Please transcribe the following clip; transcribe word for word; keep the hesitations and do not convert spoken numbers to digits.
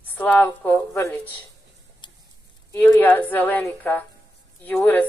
Slavko Vrljić, Ilija Zelenika, Jure.